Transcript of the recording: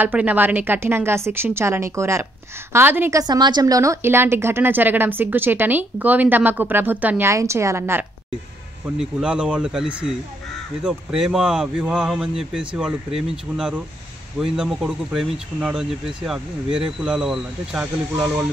పాల్పడిన వారిని కఠినంగా శిక్షించాలని కోరారు. ఆధునిక సమాజంలోనూ ఇలాంటి ఘటన జరగడం సిగ్గుచేటని గోవిందమ్మకు ప్రభుత్వం న్యాయం చేయాలన్నారు. కొన్ని కులాల వాళ్ళు కలిసి ఏదో ప్రేమ వివాహం అని చెప్పేసి వాళ్ళు ప్రేమించుకున్నారు. గోవిందమ్మ కొడుకు ప్రేమించుకున్నాడు అని చెప్పేసి వేరే కులాల వాళ్ళు, అంటే చాకలి కులాల వాళ్ళు.